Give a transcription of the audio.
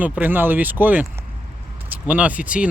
Пригнали військові. Вона офіційна.